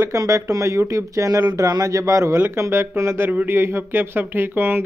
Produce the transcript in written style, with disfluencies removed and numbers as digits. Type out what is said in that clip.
Welcome back to my YouTube channel Rana Jabbar. Welcome back to another video. I hope कि आप सब ठीक होंगे।